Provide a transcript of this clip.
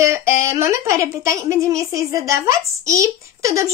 Mamy parę pytań i będziemy je sobie zadawać i kto dobrze